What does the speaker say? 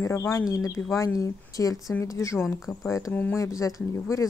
Формировании и набивании тельца медвежонка. Поэтому мы обязательно ее вырезаем.